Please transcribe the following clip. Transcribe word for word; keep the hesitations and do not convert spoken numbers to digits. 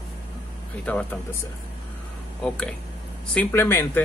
Ahí está bastante cerca. Ok. Simplemente.